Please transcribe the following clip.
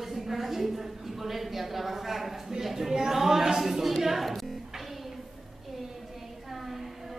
Puedes entrar allí y ponerte a trabajar, a estudiar. No a la oficina. If they can.